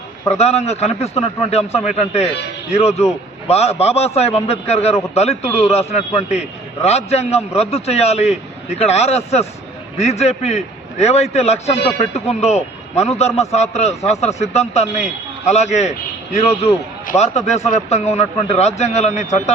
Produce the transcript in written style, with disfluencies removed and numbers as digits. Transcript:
ప్రధానంగా కనిపిస్తున్నటువంటి అంశం ఏంటంటే ఈరోజు బాబాసాహెబ్ అంబేద్కర్ గారు ఒక దళితుడు రాసినటువంటి రాజ్యాంగం రద్దు చేయాలి. ఇక్కడ ఆర్ఎస్ఎస్ బీజేపీ ఏవైతే లక్ష్యంతో పెట్టుకుందో మనుధర్మ శాస్త్ర సిద్ధాంతాన్ని, అలాగే ఈరోజు భారతదేశ వ్యాప్తంగా ఉన్నటువంటి రాజ్యాంగాలన్నీ చట్టాలు.